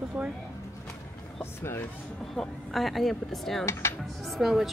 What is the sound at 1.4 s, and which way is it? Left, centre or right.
Speech, left.